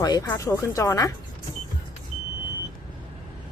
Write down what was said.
อยภาพโชว์ขึ้นจอนะ